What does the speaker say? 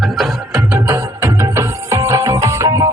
(no speech)